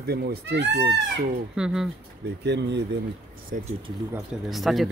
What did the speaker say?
Them were stray dogs, so they came here, then we decided to look after them. Started.